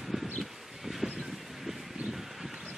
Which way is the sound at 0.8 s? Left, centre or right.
Centre.